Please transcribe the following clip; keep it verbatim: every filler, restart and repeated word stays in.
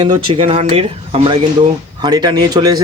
কিন্তু চিকেন হান্ডির আমরা কিন্তু হাঁড়িটা নিয়ে চলে এসেছি।